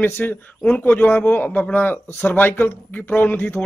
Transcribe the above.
Mrs, उनको जो है वो अपना सर्वाइकल की प्रॉब्लम थी थोड़ी।